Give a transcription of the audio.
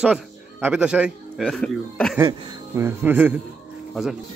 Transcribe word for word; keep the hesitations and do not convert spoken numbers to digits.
Sir, happy Dashain. हजुर।